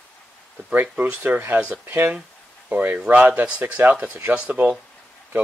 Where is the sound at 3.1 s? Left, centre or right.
Right.